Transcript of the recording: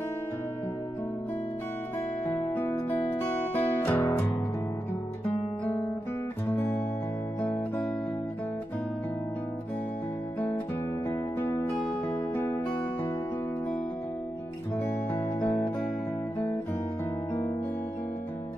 (no speech)